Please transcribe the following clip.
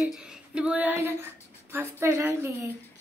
Boyayla pasta rengi.